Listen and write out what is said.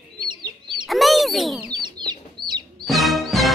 Amazing!